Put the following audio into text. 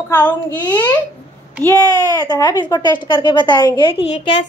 खाऊंगी ये। तो हम इसको टेस्ट करके बताएंगे कि ये कैसा।